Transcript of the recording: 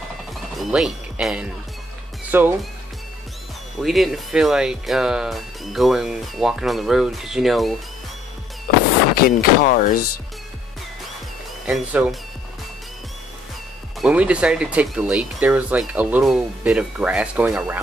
lake, and so we didn't feel like walking on the road because, you know, fucking cars. And so when we decided to take the lake, there was like a little bit of grass going around.